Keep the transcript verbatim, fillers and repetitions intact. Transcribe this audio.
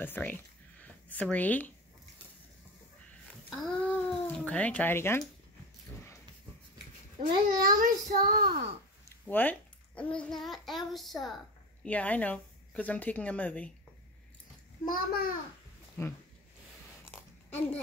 Three. Three. Oh. Okay, try it again. It was another song. What? It was not Elsa. Yeah, I know, because I'm taking a movie. Mama. Hmm. And